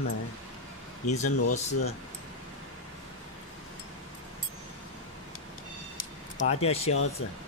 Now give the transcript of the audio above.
门，引申螺丝，拔掉销子。